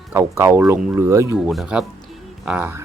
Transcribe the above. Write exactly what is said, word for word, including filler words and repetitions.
เก่าๆหลงเหลืออยู่นะครับ อ่า